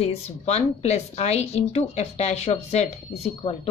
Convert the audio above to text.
Is 1 plus I into f dash of z is equal to.